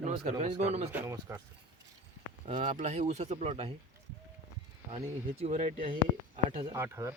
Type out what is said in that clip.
नमस्कार गणेश भाऊ, नमस्कार. नमस्कार सर. आपला हे ऊसाचा प्लॉट आहे आणि ह्याची व्हरायटी आहे 8000 8000.